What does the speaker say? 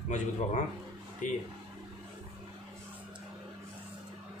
मजबूत पकड़ो, हाँ ठीक है।